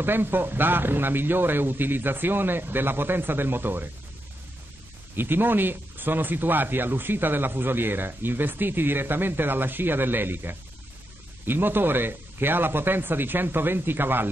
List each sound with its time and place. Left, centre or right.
0.0 s speech: right
5.1 s speech: right